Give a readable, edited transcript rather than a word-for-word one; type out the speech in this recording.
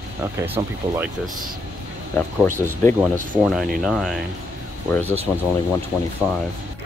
Okay, some people like this. Now, of course, this big one is $4.99, whereas this one's only $125.